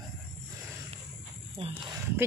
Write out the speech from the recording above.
Good.